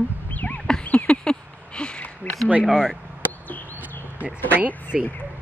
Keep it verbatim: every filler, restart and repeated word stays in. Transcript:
Sweetheart. It's fancy.